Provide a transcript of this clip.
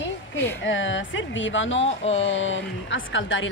Che servivano a scaldare.